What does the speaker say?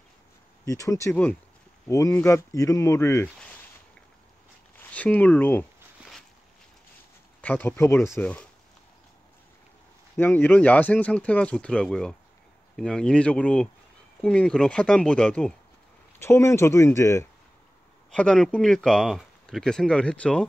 이 촌집은 온갖 이름 모를 식물로 다 덮여버렸어요. 그냥 이런 야생 상태가 좋더라고요. 그냥 인위적으로 꾸민 그런 화단보다도, 처음엔 저도 이제 화단을 꾸밀까 그렇게 생각을 했죠.